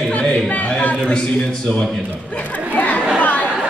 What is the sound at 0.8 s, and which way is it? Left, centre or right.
Speech, left.